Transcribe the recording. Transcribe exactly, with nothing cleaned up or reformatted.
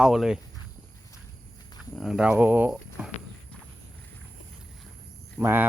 าเลย เรา มา